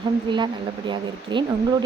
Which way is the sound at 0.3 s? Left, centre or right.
Centre.